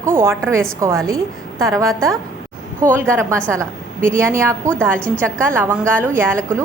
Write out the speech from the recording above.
Water వేసుకోవాలి. తర్వాత whole garam masala, biryani ఆకు, దాల్చిన చెక్క, లవంగాలు, యాలకులు.